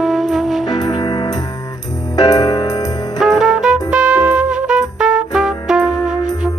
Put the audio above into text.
(no speech)